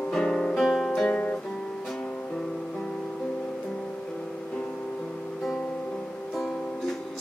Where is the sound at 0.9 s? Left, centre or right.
Centre.